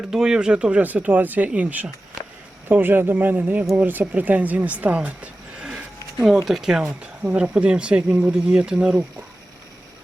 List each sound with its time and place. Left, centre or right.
0.1 s speech: centre
2.6 s speech: right
5.5 s a sound: centre
6.2 s speech: centre